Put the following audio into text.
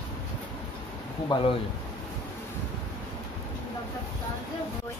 খুব ভালো হয়েছে।